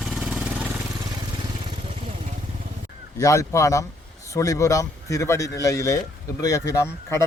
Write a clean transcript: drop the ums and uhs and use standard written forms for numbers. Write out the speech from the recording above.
யாழ்ப்பாணம் சுழிபுரம் திருவடி நிலையிலே இன்றைய தினம் கடல்.